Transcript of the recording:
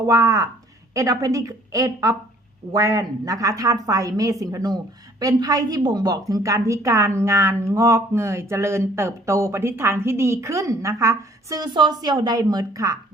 ว่า Eight of Pentacles Eight of Wands นะคะธาตุไฟเมษสิงห์ธนู เป็นไพ่ที่บ่งบอกถึงการที่การงานงอกเงยเจริญเติบโตไปทิศทางที่ดีขึ้นนะคะ สื่อโซเชียลได้หมดค่ะ